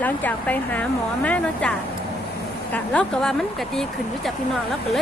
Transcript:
หลังจากไปหาหมอมาเนาะจ้ะ กะเราก็ว่ามันก็ดีขึ้นอยู่จ้ะพี่น้องเราก็เลย